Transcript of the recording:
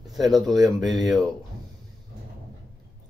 Hice el otro día un vídeo.